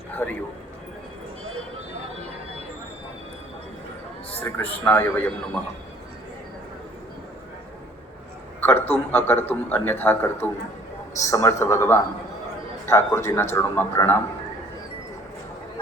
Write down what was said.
હરિઓમ. શ્રી કૃષ્ણાય વયમ નમઃ. કર્તુમ અકર્તુમ અન્યથા કર્તુમ સમર્થ ભગવાન ઠાકોરજીના ચરણોમાં પ્રણામ.